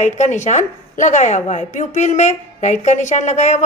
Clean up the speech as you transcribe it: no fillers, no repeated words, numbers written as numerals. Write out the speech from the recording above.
Right का निशान लगाया हुआ है, प्यूपिल में राइट का निशान लगाया हुआ।